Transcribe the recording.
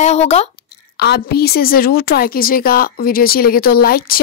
होगा। आप भी इसे ज़रूर ट्राई कीजिएगा। वीडियो अच्छी लगे तो लाइक।